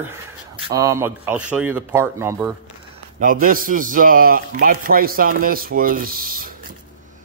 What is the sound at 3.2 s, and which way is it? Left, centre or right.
A man's voice, right.